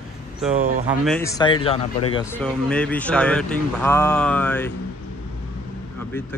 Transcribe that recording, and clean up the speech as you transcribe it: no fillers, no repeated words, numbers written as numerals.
तो हमें इस साइड जाना पड़ेगा। सो मे बी शायद वेटिंग भाई अभी तक।